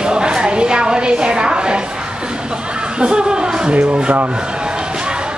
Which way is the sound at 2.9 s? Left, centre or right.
Right.